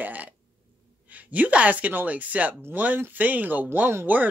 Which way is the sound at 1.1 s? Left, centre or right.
Right.